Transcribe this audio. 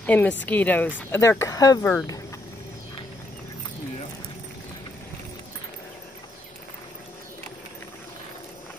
In mosquitoes. They're covered. Yeah.